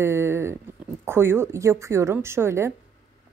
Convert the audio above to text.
koyu yapıyorum. Şöyle.